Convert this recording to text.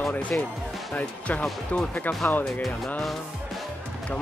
我哋先，但係最後都會 pick up 翻我哋嘅人啦。咁。